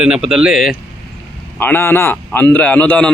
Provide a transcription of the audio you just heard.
ನೆಪದಲ್ಲಿ ಹಣನ ಅಂದರೆ ಅನುದಾನ.